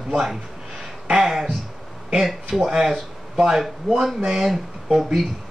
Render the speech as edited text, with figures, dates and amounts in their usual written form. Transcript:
Life, as and for as by one man obedience.